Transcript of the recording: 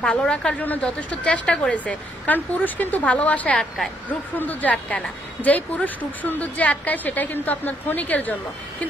ভালো রাখার জন্য যথেষ্ট চেষ্টা করেছে। কারণ পুরুষ কিন্তু ভালোবাসায় আটকায়, রূপ সৌন্দর্য আটকায় না। যেই পুরুষ রূপ সৌন্দর্যে আটকায় সেটা কিন্তু আপনার ক্ষণিকের জন্য, কিন্তু।